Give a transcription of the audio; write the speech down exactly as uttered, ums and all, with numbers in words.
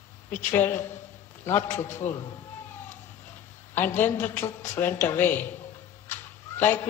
Which were not truthful. And then the truth went away. Like